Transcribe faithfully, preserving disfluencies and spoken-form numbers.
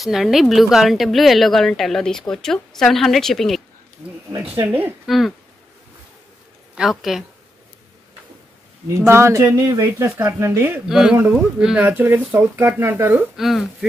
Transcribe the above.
అండి. బ్లూ కావాలంటే blue, yellow కావాలంటే ఎల్లో తీసుకోవచ్చు. Seven hundred shipping. Next అండి. ఓకే. నేను చూపించండి weight less cotton అండి, బరువు ఉండవు. వీటిని యాక్చువల్గా అయితే సౌత్ కాటన్ అంటారు.